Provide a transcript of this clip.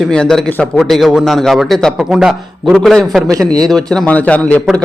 మీ అందరికీ సపోర్టివ్గా ఉన్నాను కాబట్టి తప్పకుండా గురుకుల ఇన్ఫర్మేషన్ ఏది వచ్చినా మన ఛానల్ ఎప్పటికప్పుడు.